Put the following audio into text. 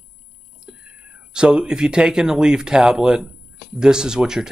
So if you take an Aleve tablet, this is what you're